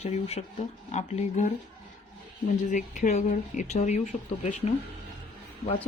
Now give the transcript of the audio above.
येऊ शकतो. आपले घर म्हणजेच एक खेळघर याच्यावर येऊ शकतो प्रश्न. वाचू.